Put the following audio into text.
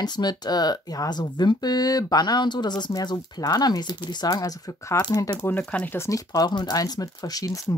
Eins mit, ja, so Wimpel, Banner und so. Das ist mehr so planermäßig, würde ich sagen. Also für Kartenhintergründe kann ich das nicht brauchen. Und eins mit verschiedensten